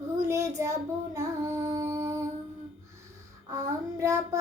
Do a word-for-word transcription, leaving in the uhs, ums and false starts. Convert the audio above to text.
ভুলে যাব না। আমরা।